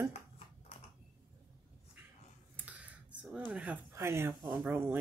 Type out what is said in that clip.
So we're going to have pineapple and bromelain.